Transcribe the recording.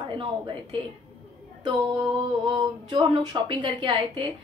9:30 हो गए थे। तो जो हम लोग शॉपिंग करके आए थे।